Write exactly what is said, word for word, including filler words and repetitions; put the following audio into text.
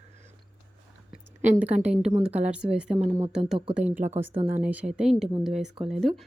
ఎందుకంటే ఇంటి ముందు కలర్స్ వేస్తే మనం మొత్తం తొక్కుతే ఇంట్లోకి వస్తుంది అనేసి అయితే ఇంటి ముందు వేసుకోలేదు.